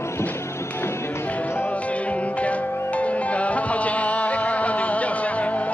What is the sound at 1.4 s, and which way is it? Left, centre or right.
Music, left.